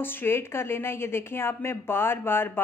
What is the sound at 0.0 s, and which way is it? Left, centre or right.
Speech, left.